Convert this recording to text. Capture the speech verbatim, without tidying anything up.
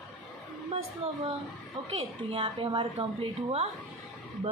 बस नो ब। ओके, तो यहाँ पे हमारा कंप्लीट हुआ।